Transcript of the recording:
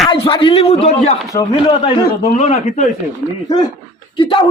আইজ ফাড়িলিমু দরিয়া। স্বপ্নিল তাই তো দমলো না, কিতা অইছে? কিতা?